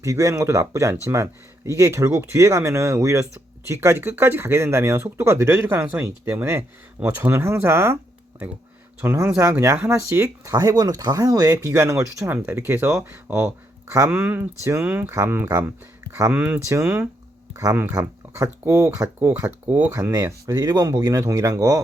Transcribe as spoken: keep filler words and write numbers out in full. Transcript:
비교하는 것도 나쁘지 않지만 이게 결국 뒤에 가면은 오히려 수- 뒤까지 끝까지 가게 된다면 속도가 느려질 가능성이 있기 때문에 어, 저는 항상 아이고 저는 항상 그냥 하나씩 다 해보는 다 한 후에 비교하는 걸 추천합니다. 이렇게 해서 어, 감, 증, 감, 감, 감, 증, 감, 감 같고 같고 같고 같네요. 그래서 일 번 보기는 동일한 거.